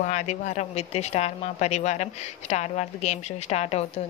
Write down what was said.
ఆదివారం with star మా పరివారం star wars game show start అవుతుంది.